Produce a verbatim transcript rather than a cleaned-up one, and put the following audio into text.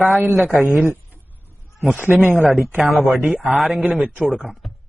ഇസ്രായേലിന്റെ കയ്യിൽ മുസ്ലിമീങ്ങൾ അടിക്കാനുള്ള വടി ആരെങ്കിലും വെച്ചു കൊടുക്കണം.